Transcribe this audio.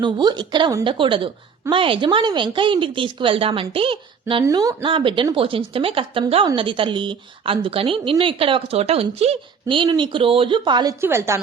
నువ్వు ఇక్కడ ఉండకూడదు. మా యజమాని వెంకయ్య ఇంటికి తీసుకువెళ్దామంటే నన్ను నా బిడ్డను పోషించడమే కష్టంగా ఉన్నది తల్లి. అందుకని నిన్ను ఇక్కడ ఒక చోట ఉంచి నేను నీకు రోజు పాలిచ్చి వెళ్తాను.